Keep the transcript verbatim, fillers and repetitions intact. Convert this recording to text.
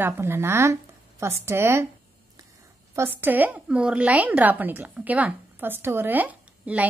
Draw பண்ணலன்னா first first ஒரு line draw பண்ணிக்கலாம். ஓகேவா? ஃபஸ்ட்டு ஒரு லைன்.